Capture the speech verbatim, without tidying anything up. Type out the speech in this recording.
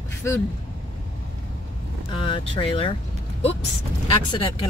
food uh, trailer. Oops, accident can